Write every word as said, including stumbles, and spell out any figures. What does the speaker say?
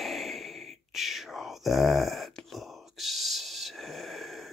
Oh, that looks sick.